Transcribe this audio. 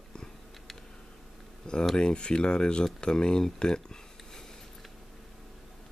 A reinfilare esattamente.